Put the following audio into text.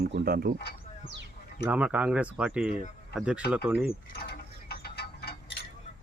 అనుకుంటారు? గ్రామ కాంగ్రెస్ పార్టీ అధ్యక్షులతోని.